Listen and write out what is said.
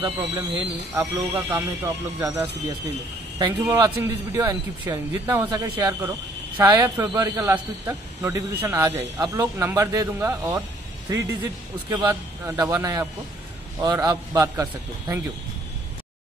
Problem है नहीं, आप लोगों का काम है तो आप लोग ज़्यादा seriously low. Thank you for watching this video and keep sharing. जितना हो सके शेयर करो, शायद फरवरी का लास्ट वीक तक नोटिफिकेशन आ जाए। आप लोग नंबर दे दूंगा और 3 डिजिट उसके बाद दबाना है आपको और आप बात कर सकते हो। Thank you.